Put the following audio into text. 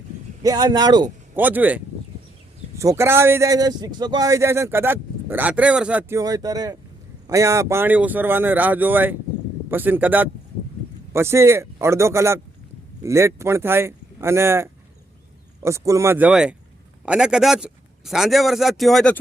કે આ નાળું કોઝવે, છોકરા આવી જાય છે, શિક્ષકો આવી જાય છે. કદાચ રાત્રે વરસાદ થયો હોય ત્યારે અહીંયા પાણી ઓસરવાની રાહ જોવાય, પછી કદાચ પછી અડધો કલાક લેટ પણ થાય અને સ્કૂલમાં જવાય. અને કદાચ સાંજે વરસાદ થયો હોય તો.